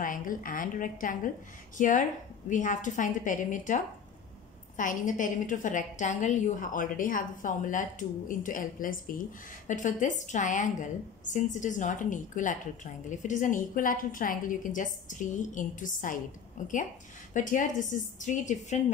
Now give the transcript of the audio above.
Triangle and a rectangle. Here we have to find the perimeter. Finding the perimeter of a rectangle, you already have the formula 2 into L plus B. But for this triangle, since it is not an equilateral triangle, if it is an equilateral triangle, you can just 3 into side. Okay. But here this is three different